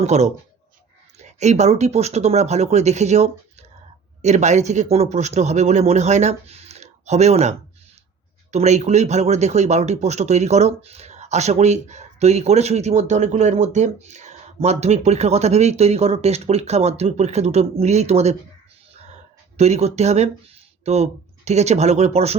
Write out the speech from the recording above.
করো। এই 12টি প্রশ্ন তোমরা ভালো করে দেখে যেও, এর বাইরে থেকে কোনো প্রশ্ন হবে বলে মনে হয় না, হবেও না। তোমরা এইগুলোই ভালো করে দেখো, এই 12টি প্রশ্ন তৈরি করো। আশা করি তৈরি করেছো ইতিমধ্যে অনেকগুলো। এর মধ্যে মাধ্যমিক পরীক্ষার কথা ভেবেই তৈরি করো, টেস্ট পরীক্ষা, মাধ্যমিক পরীক্ষা দুটো মিলিয়েই তোমাদের তৈরি করতে হবে। তো ঠিক আছে, ভালো করে পড়াশোনা।